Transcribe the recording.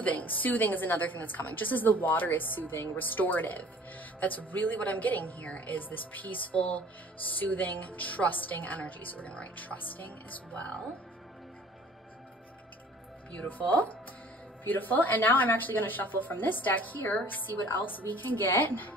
Soothing is another thing that's coming. Just as the water is soothing, restorative. That's really what I'm getting here, is this peaceful, soothing, trusting energy. So we're gonna write trusting as well. Beautiful, beautiful. And now I'm actually gonna shuffle from this deck here, see what else we can get.